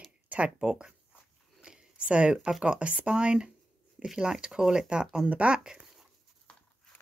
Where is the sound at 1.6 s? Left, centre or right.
Right.